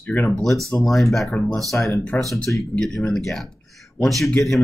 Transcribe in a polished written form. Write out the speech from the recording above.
You're going to blitz the linebacker on the left side and press until you can get him in the gap. Once you get him